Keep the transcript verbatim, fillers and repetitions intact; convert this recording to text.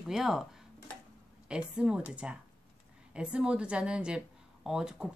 고요. 에스모드자. 에스모드자는 이제 어, 곡.